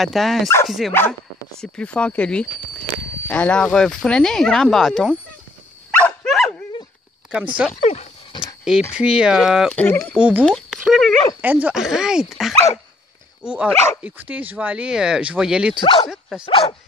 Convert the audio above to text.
Attends, excusez-moi, c'est plus fort que lui. Alors, vous prenez un grand bâton, comme ça, et puis au bout, Enzo, arrête, arrête. Oh, ah, écoutez, je vais y aller tout de suite parce que